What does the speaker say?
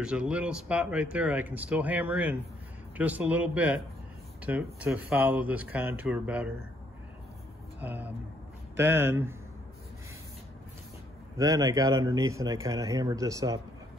There's a little spot right there I can still hammer in just a little bit to follow this contour better. Then I got underneath and I kind of hammered this up.